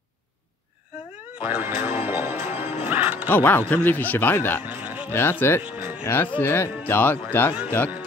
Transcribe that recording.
Oh wow, can't believe you survived that. That's it. That's it. Duck, duck, duck.